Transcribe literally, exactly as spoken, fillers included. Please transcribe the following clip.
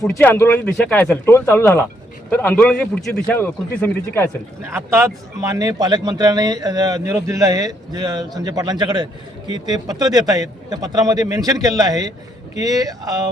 पुढची आंदोलनाची दिशा काय असेल? टोल चालू झाला तर आंदोलनाची पुढची दिशा कृती समितीची काय असेल? आणि आत्ताच माननीय पालकमंत्र्यांनी अ, निरोप दिलेला आहे जे संजय पाटलांच्याकडे की ते पत्र देत आहेत. त्या पत्रामध्ये मेन्शन केलेलं आहे की अ,